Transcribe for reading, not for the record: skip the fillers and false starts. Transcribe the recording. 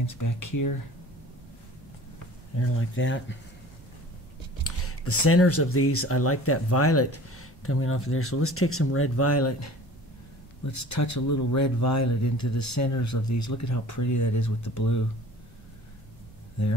Back here, there like that. The centers of these, I like that violet coming off of there. So let's take some red violet. Let's touch a little red violet into the centers of these. Look at how pretty that is with the blue. There.